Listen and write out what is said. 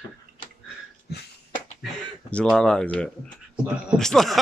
Is it like that, is it? It's like that.